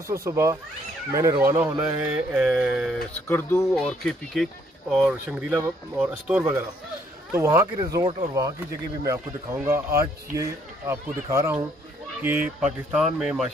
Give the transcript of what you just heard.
परसों सुबह मैंने रवाना होना है स्कर्दू और KPK और शंग्रीला और अस्तौर वगैरह, तो वहाँ के रिजॉर्ट और वहाँ की जगह भी मैं आपको दिखाऊंगा। आज ये आपको दिखा रहा हूँ कि पाकिस्तान में।